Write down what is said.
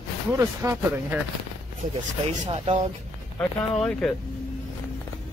What is happening here? It's like a space hot dog. I kind of like it.